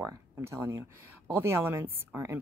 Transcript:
I'm telling you. All the elements are in